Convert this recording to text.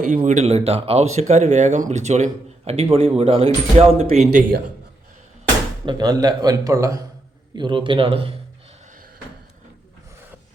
ഈ വീടുള്ളത് കേട്ടോ. ആവശ്യക്കാർ വേഗം വിളിച്ചോളിയും. അടിപൊളി വീടാണ്. എടുക്കുക, ഒന്ന് പെയിൻറ്റ് ചെയ്യുക. ഇതൊക്കെ നല്ല വലിപ്പമുള്ള യൂറോപ്യനാണ്.